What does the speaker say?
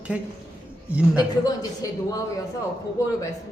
게 있나요? 근데 그건 이제 제 노하우여서 그거를 말씀.